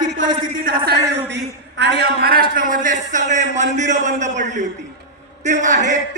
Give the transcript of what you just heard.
परिस्थिती ढासळली होती आणि या महाराष्ट्रामधले सगळे मंदिरं बंद पडली होती. तेव्हा हे.